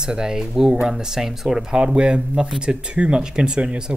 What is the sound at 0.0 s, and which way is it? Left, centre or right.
Speech, centre.